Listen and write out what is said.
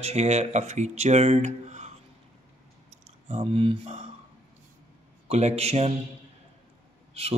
Here a featured collection. So.